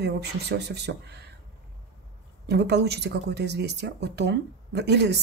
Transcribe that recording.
В общем, все-все-все. Вы получите какое-то известие о том, или